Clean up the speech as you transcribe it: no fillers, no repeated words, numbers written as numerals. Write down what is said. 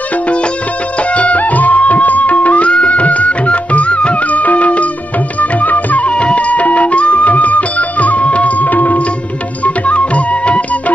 (no speech)